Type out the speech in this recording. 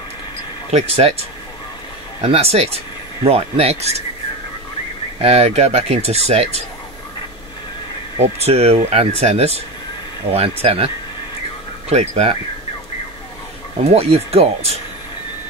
Click set, and that's it. Right, next, go back into set, up to antennas, or antenna, click that, and what you've got